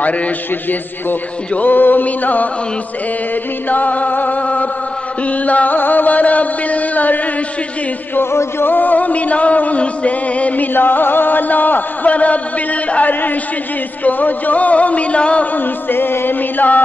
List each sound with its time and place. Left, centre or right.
1.5 s music: left
3.6 s music: left
8.2 s chant: left
8.6 s music: left
15.5 s music: left